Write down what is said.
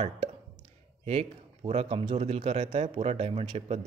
एक पूरा कमज़ोर दिल का रहता है, पूरा डायमंड शेप का।